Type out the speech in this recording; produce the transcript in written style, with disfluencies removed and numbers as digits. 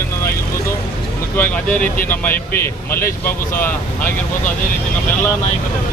ಆಗಿರ್ಬೋದು, ಮುಖ್ಯವಾಗಿ ಅದೇ ರೀತಿ ನಮ್ಮ MP Mallesh Babu ಸಹ ಆಗಿರ್ಬೋದು, ಅದೇ ರೀತಿ ನಮ್ಮ ಎಲ್ಲ ನಾಯಕರು.